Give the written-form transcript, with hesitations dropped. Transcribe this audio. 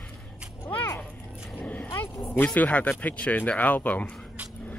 Where? We still have that picture in the album.